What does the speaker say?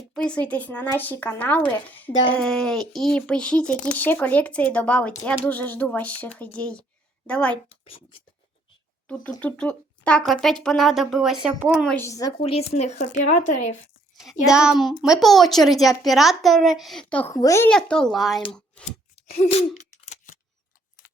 Підписуйтесь на наші канали і пишіть, які ще колекції додати. Я дуже жду ваших ідей. Давай. Тут. Так, опять понадобилася помощь закулісних операторів. Да, ми по очереди оператори, то Хвиля, то Лайм.